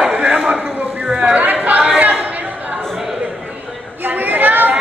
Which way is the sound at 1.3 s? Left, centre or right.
Right.